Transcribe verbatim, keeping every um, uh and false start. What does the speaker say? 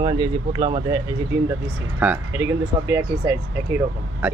যে যে পোটলার মধ্যে এই যে ডিমটা দিছি, হ্যাঁ, এটা কিন্তু সবই একই সাইজ, একই রকম।